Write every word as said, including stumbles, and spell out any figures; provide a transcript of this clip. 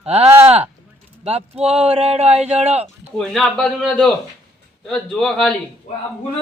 હા બાપુ, રેડો આઈ જોડો. કોઈને આપવા ના દો તો જુઓ ખાલી.